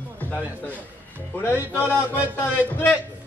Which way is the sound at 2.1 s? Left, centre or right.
Left.